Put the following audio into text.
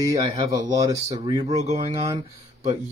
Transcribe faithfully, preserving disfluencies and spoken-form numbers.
I have a lot of cerebral going on, but